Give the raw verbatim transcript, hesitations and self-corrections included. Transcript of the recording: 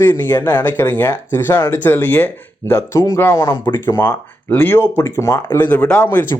நீங்கள் என்ன நினைக்கிறீங்க? த்ரிஷா நடித்ததுலேயே இந்த தூங்காவனம் பிடிக்குமா, லியோ பிடிக்குமா, இல்லை இந்த விடாமுயற்சி?